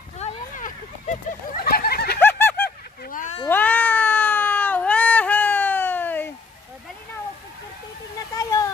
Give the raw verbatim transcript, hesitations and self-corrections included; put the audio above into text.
Wow! Wow! O, dali na, mag-picture taking na tayo.